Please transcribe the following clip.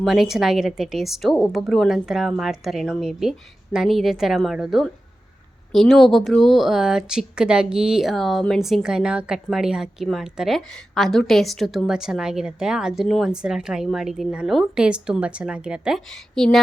ತುಂಬಾ ಚೆನ್ನಾಗಿರುತ್ತೆ ಟೇಸ್ಟು. ಒಬ್ಬೊಬ್ಬರು ಒಂದೊಂದು ಥರ ಮಾಡ್ತಾರೇನೋ ಮೇ ಬಿ. ನಾನು ಇದೇ ಥರ ಮಾಡೋದು. ಇನ್ನೂ ಒಬ್ಬೊಬ್ಬರು ಚಿಕ್ಕದಾಗಿ ಮೆಣಸಿನ್ಕಾಯಿನ ಕಟ್ ಮಾಡಿ ಹಾಕಿ ಮಾಡ್ತಾರೆ, ಅದು ಟೇಸ್ಟು ತುಂಬ ಚೆನ್ನಾಗಿರುತ್ತೆ. ಅದನ್ನು ಒಂದು ಸಲ ಟ್ರೈ ಮಾಡಿದ್ದೀನಿ ನಾನು, ಟೇಸ್ಟ್ ತುಂಬ ಚೆನ್ನಾಗಿರುತ್ತೆ. ಇನ್ನು.